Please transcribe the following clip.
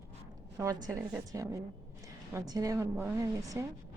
আমার ছেলের কাছে আমার ছেলে এখন বড় হয়ে গেছে।